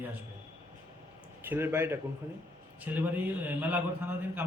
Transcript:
আসবে। ছেলের বাড়িটা কোনখানে? ছেলে বাড়ি মেলাঘর থানাধীন।